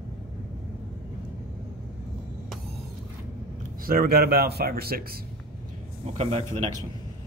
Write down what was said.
So there we got about 5 or 6. We'll come back for the next one.